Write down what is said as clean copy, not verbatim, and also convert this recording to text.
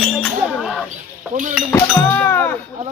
1 2 3 4 5 6.